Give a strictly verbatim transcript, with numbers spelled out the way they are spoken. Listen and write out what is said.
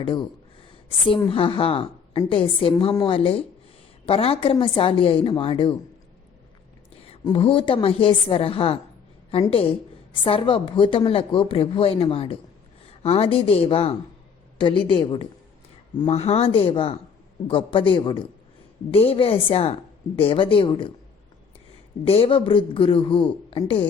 సింహ అంటే సింహము వలె పరాక్రమశాలి అయిన వాడు. భూతమహేశ్వర అంటే సర్వభూతములకు ప్రభు అయినవాడు. ఆదిదేవ తొలిదేవుడు, మహాదేవ గొప్ప దేవుడు, దేవేశ దేవదేవుడు, దేవభృద్గురు అంటే.